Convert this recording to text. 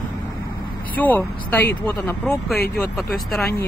Все стоит, вот она, пробка идет по той стороне.